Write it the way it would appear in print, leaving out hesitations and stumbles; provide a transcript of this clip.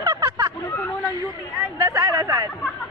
Puno-puno ng UTI. Nasaan, nasaan?